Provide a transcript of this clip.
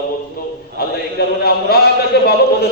বন্ধু। আল্লাহ, এই কারণে আমরা তাকে ভালো বলে।